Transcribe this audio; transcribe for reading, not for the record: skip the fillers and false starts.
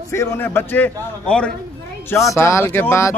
Cell होने बच्चे और 4 साल के बाद।